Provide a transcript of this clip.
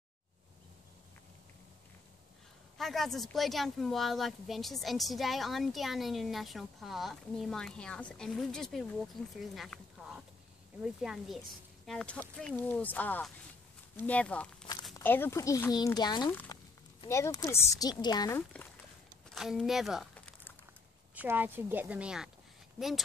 Hi guys, it's Blair down from Wildlife Adventures, and today I'm down in a national park near my house, and we've just been walking through the national park and we found this. Now the top three rules are: never ever put your hand down them, never put a stick down them, and never try to get them out. Then